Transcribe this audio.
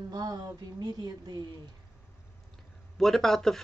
Love immediately. What about the